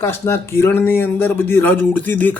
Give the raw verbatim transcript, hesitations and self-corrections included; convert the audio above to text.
પ્રકાશના કિરણની અંદર બધી રજ ઉડતી દેખાય.